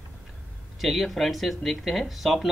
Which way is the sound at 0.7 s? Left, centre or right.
Centre.